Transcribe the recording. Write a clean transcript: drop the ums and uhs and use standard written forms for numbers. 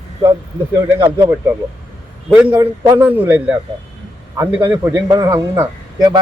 तो दुसरे वटेन घालचो पडटलो. गोविंद गावडे तोंडान उलयल्लें आसा, आमी कोणी फटींगपणां सांगूंक ना. ते.